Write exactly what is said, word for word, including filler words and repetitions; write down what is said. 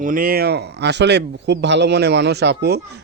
উনি আসলে খুব ভালো মনে মানুষ আপু।